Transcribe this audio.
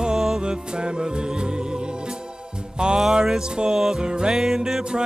All the family. R is for the reindeer.